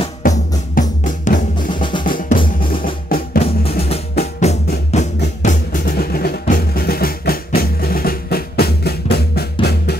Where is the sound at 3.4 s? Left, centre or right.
Left.